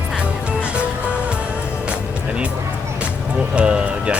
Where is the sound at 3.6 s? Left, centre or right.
Centre.